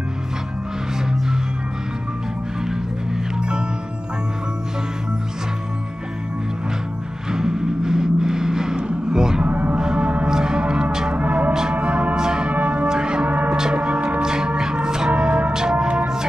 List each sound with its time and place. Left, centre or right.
3.3 s music: right
7.2 s vehicle: centre
9.4 s music: right
9.8 s gong: centre
11.1 s music: right
12.2 s church bell: centre
12.4 s church bell: right
12.8 s a sound: centre
13.6 s gong: right
14.2 s organ: centre
15.0 s music: right